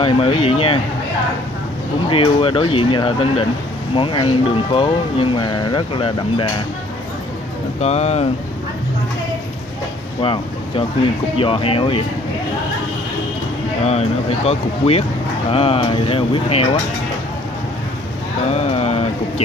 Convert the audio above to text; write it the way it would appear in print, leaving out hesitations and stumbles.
Rồi mời quý vị nha. Bún riêu đối diện nhà thờ Tân Định, món ăn đường phố nhưng mà rất là đậm đà. Nó có wow, cho nguyên cục giò heo vậy. Rồi nó phải có cục huyết, theo huyết heo á, có cục.